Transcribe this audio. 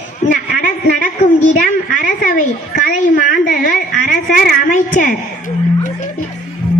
நடக்கும் இடம் அரசவை. கதை மாந்தர்கள் அரசர், அமைச்சர்.